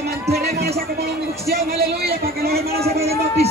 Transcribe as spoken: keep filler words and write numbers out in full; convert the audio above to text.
Mantenemos esa como conducción, aleluya, para que los hermanos se puedan bautizar.